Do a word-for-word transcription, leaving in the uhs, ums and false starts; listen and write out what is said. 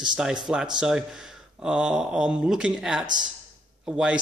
To stay flat. So uh, I'm looking at ways.